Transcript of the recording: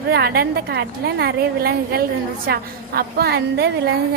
ஒரு அடர்ந்த காட்டில் நிறைய விலங்குகள் இருந்துச்சா. அப்போ அந்த விலங்குகள்.